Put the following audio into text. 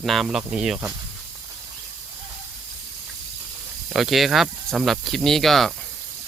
น้ำล็อกนี้อยู่ครับ โอเคครับสำหรับคลิปนี้ก็